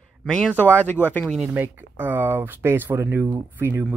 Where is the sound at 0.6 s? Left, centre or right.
Left.